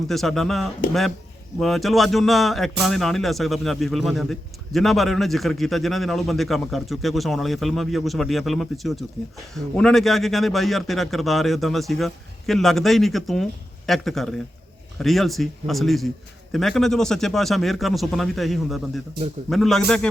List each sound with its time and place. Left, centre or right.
0.1 s speech: centre